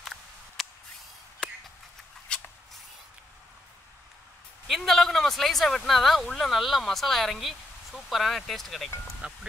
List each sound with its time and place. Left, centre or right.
0.0 s a sound: centre
4.6 s speech: centre
9.2 s speech: centre